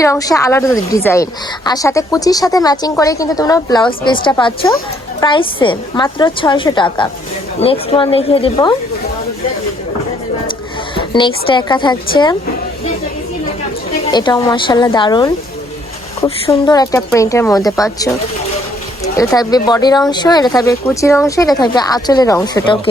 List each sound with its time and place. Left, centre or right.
0.0 s speech: centre
10.9 s speech: centre
14.0 s speech: centre
19.1 s speech: centre